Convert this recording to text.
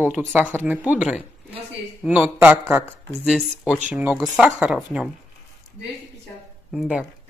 Тут сахарной пудрой. У нас есть. Но так как здесь очень много сахара в нем. 250. Да.